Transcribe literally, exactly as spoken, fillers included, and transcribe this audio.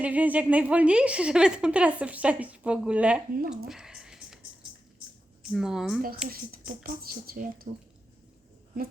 Wziąć jak najwolniejszy, żeby tą trasę przejść w ogóle. No. No. Trochę się tu popatrzę, czy ja tu. No.